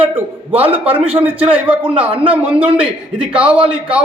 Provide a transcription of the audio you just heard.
వాళ్ళు పర్మిషన్ ఇచ్చినా ఇవ్వకుండా అన్న ముందుండి ఇది కావాలి.